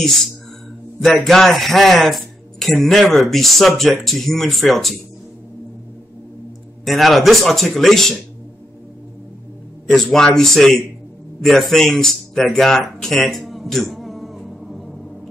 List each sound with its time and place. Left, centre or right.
1.2 s speech: centre
6.8 s speech: centre
9.8 s speech: centre